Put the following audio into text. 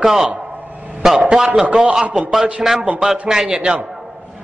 គរ បើពាត់នគរអស់7ឆ្នាំ7ថ្ងៃញាតិញោម។